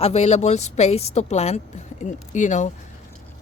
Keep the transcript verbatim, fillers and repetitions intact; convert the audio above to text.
Available space to plant, you know.